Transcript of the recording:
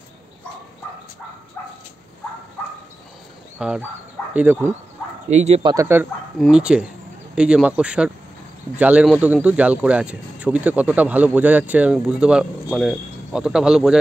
আর এই দেখুন, এই যে পাতাটার নিচে এই যে মাকড়সার জালের মতো কিন্তু জাল করে আছে। ছবিতে কতটা ভালো বোঝা যাচ্ছে আমি বুঝতে মানে অতটা ভালো বোঝা।